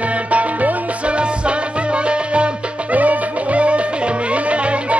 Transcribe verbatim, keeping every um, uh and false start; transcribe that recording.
Koysana sarayım, of of Eminem.